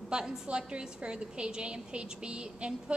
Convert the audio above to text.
Button selectors for the page A and page B input.